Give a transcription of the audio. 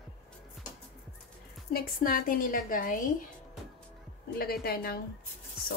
Next natin ilagay, maglagay tayo ng salt.